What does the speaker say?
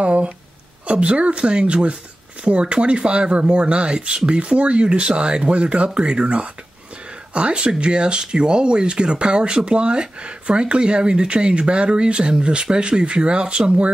Observe things for 25 or more nights before you decide whether to upgrade or not. I suggest you always get a power supply. Frankly, having to change batteries, and especially if you're out somewhere